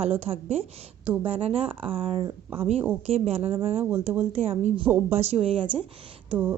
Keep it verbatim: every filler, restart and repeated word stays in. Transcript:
ভালো থাকবে। তো ব্যানানা, আর আমি ওকে ব্যানানা ব্যানানা বলতে বলতে আমি অভ্যাসই হয়ে গেছে। তো।